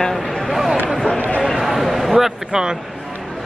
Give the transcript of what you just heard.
Repticon.